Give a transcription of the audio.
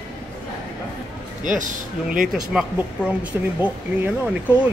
Yes, yung latest MacBook Pro ang gusto ni Nicole.